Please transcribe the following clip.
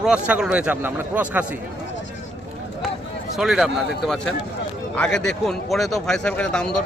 Cross ছাগল রয়েছে আপনার, মানে ক্রস খাসি সলিড আপনার দেখতে পাচ্ছেন। আগে দেখুন, পরে তো ভাই সাহেবের কাছে দাম দর।